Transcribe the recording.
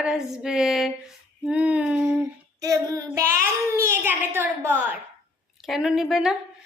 আসবে। ব্যাং নিয়ে যাবে তোর বর। কেন নিবে না?